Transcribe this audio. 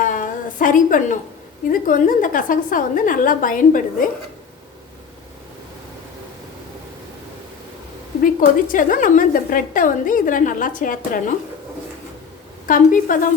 சரி பண்ணும். இதுக்கு வந்து இந்த கசகசா வந்து நல்லா பயன்படுது. இப்படி கொதித்ததும் நம்ம இந்த ப்ரெட்டை வந்து இதில் நல்லா சேர்த்துறணும். கம்பி பதம்.